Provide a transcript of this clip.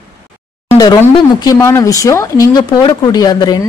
இந்த ரொம்ப முக்கியமான விஷயம், நீங்கள் போடக்கூடிய அந்த